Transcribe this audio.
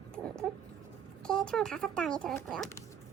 둥둥. 이렇게 총 5장이 들어있고요.